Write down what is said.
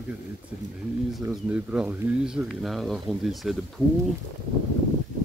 Jetzt sind Häuser, es sind überall Häuser, genau, da kommt jetzt der Pool.